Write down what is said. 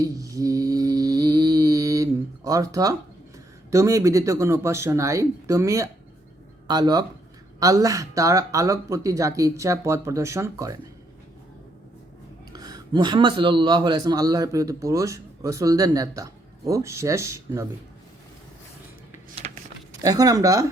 অর্থ, তুমি ব্যতীত কোনো উপাস্য নাই, তুমি আলোক, আল্লাহ তার আলোক প্রতি যাকে ইচ্ছা পথ প্রদর্শন করেন। মুহাম্মদ সাল্লাল্লাহু আলাইহি ওয়াসাল্লাম আল্লাহর প্রেরিত পুরুষ, রসুলদের নেতা ও শেষ নবী। এখন আমরা